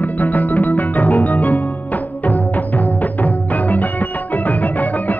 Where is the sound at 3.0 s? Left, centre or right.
Left.